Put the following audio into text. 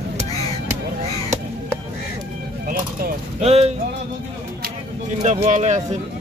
এই তিনটা বোয়ালে আছে।